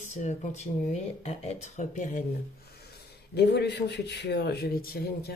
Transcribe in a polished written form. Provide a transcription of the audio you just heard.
Continuer à être pérenne. L'évolution future, je vais tirer une carte.